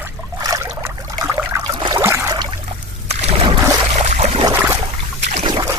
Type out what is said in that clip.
(no speech)